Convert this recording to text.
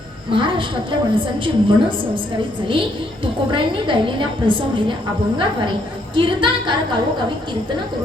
महाराष्ट्रातल्या माणसांची मन संस्कारित झाली. तुकोबरायांनी गायलेल्या प्रसवलेल्या अभंगाद्वारे कीर्तनकार गावोगावी कीर्तन करू.